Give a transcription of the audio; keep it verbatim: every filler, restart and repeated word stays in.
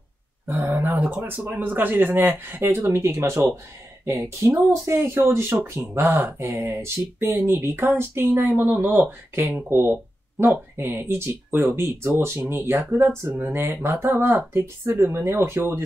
うん、なので、これすごい難しいですね。えー、ちょっと見ていきましょう。えー、機能性表示食品は、えー、疾病に罹患していないものの健康の、えー、維持及び増進に役立つ旨、または適する旨を表示。